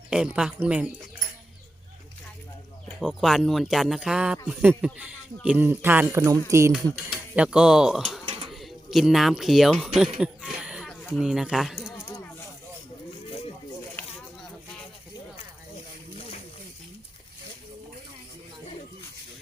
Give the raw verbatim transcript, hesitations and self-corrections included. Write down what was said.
เอ็มปะคุณแม่ พ่อควานนวลจันทร์นะครับ กินทานขนมจีน แล้วก็ กินน้ำเขียว นี่นะคะ